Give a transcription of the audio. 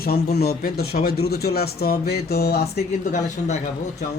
সম্পূর্ণ ওপেন। তো সবাই দ্রুত চলে আসতে হবে। তো আজকে কিন্তু কালেকশন দেখাবো।